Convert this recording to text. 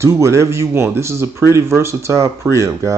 Do whatever you want. This is a pretty versatile preamp, guys.